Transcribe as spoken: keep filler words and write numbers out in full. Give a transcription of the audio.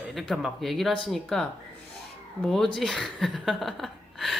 이렇게 막 얘기를 하시니까 뭐지?